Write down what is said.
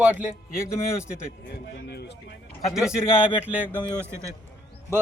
वाटले? एकदम व्यवस्थित आहेत, खात्रीशीर गाया भेटले, एकदम व्यवस्थित आहेत.